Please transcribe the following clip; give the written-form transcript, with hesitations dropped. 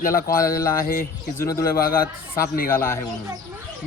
आपल्याला कॉल आलेला आहे की जुने धुळे भागात साप निघाला आहे म्हणून.